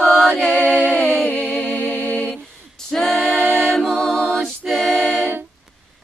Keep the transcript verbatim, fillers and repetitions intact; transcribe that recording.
Czemuś ty.